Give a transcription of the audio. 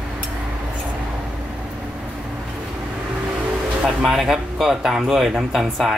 ถัดมานะครับก็ตามด้วยน้ำตาลทราย